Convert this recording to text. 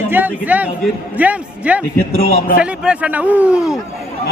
James, James, James, James. এক্ষেত্রেও আমরা celebration. উ।